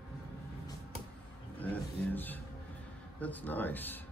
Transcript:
That's nice.